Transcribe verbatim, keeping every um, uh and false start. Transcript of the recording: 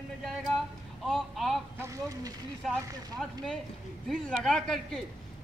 में जाएगा और आप सब लोग मिस्त्री साहब के साथ में दिल लगा करके।